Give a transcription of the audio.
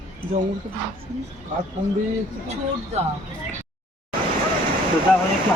আর phone.